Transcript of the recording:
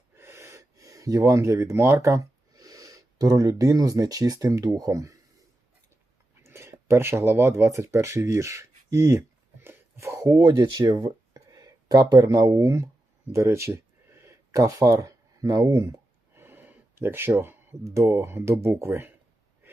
Євангелія від Марка про людину з нечистим духом. Перша глава, 21 вірш. І, входячи в Капернаум, до речі, Кафарнаум, якщо до букви.